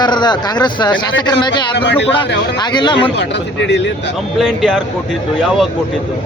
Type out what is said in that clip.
ಕಾಂಗ್ರೆಸ್ ಶಾಸಕರ ಮೇಲೆ ಆದ್ರೂ ಕೂಡ ಆಗಿಲ್ಲ. ಕಂಪ್ಲೇಂಟ್ ಯಾರು ಕೊಟ್ಟಿದ್ದು, ಯಾವಾಗ ಕೊಟ್ಟಿದ್ದು?